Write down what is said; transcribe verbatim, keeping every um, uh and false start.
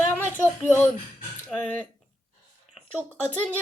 Ama çok yoğun. Ee, çok atınca.